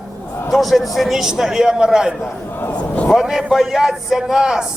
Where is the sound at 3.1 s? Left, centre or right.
Centre.